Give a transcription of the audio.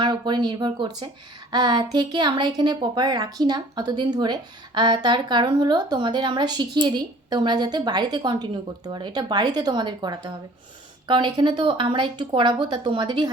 উপরে নির্ভর করছে। থেকে আমরা এখানে প্রপার রাখি না অতদিন ধরে। তার কারণ হলো তোমাদের আমরা শিখিয়ে দিই, তোমরা যাতে বাড়িতে কন্টিনিউ করতে পারো। এটা বাড়িতে তোমাদের করাতে হবে, কারণ এখানে তো আমরা একটু করাবো, তা তোমাদেরই।